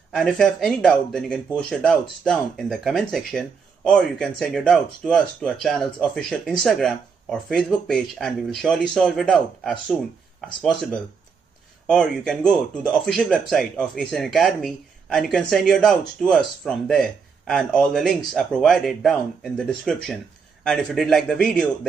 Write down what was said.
And if you have any doubt, then you can post your doubts down in the comment section, or you can send your doubts to us to our channel's official Instagram or Facebook page, and we will surely solve your doubt as soon as possible. Or you can go to the official website of Aascend Academy and you can send your doubts to us from there, and all the links are provided down in the description. And if you did like the video,